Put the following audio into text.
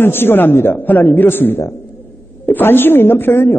직언합니다. 하나님 이렇습니다. 관심이 있는 표현이요.